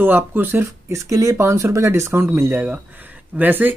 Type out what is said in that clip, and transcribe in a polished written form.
तो आपको सिर्फ इसके लिए 500 रुपये का डिस्काउंट मिल जाएगा। वैसे।